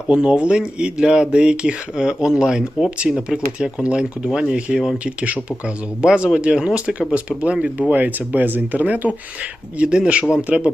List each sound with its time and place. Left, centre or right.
0.1 s speech: right
5.0 s speech: right
7.9 s speech: right
9.7 s speech: centre